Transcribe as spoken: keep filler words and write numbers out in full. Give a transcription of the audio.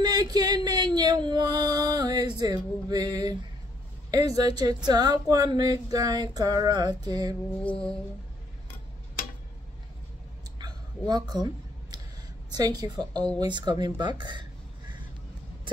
Chineke na-enye nwa eze ebube, eze chetakwa na ego anyị kara aka eruo. Welcome. Thank you for always coming back.